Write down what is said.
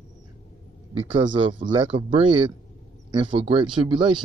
Because of lack of bread and for great tribulation.